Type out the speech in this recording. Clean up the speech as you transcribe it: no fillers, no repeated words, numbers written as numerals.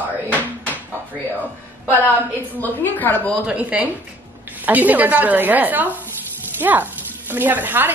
Sorry, not for you. But it's looking incredible, don't you think? I think it looks really good. Myself? Yeah. I mean, you haven't had it.